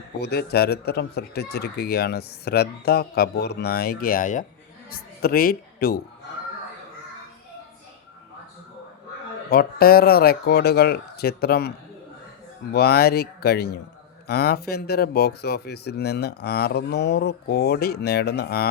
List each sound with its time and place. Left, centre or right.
0.2 s a woman's voice: left
9.5 s speech: left
12.7 s speech: left